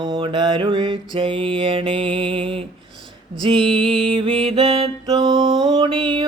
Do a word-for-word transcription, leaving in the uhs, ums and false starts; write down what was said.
ചെയ്യണേ. ജീവിതത്തോണിയുലഞ്ഞ.